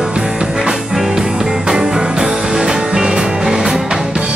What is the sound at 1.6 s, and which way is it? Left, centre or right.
Music, centre.